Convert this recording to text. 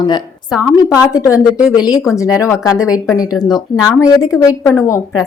சாமி பார்த்துட்டு வந்துட்டு வெளியே கொஞ்ச நேரம் உக்காந்து வெயிட் பண்ணிட்டு இருந்தோம். நாம எதுக்கு வெயிட் பண்ணுவோம்?